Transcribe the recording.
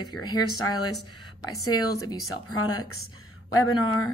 If you're a hairstylist, by sales if you sell products, webinar.